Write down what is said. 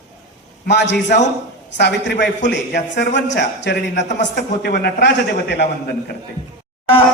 मा जिजाऊ, सावित्रीबाई फुले या सर्वांच्या चरणी नतमस्तक होते व नटराज देवतेला वंदन करते.